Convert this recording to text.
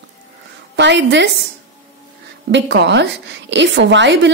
Why this? Because if y belongs